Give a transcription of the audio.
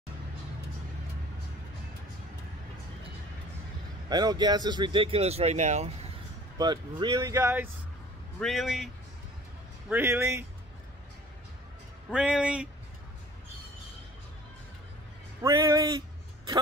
I know gas is ridiculous right now, but really, guys? Really? Really? Really? Really?